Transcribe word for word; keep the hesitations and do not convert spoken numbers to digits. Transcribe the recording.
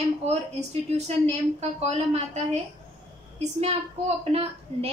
और institution name का column आता है। इसमें आपको अपना।